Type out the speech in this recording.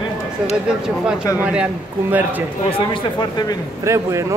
Să vedem ce face Marian, cum merge. O să miște foarte bine. Trebuie, nu?